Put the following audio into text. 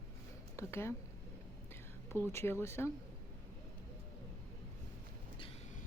Таке получилося.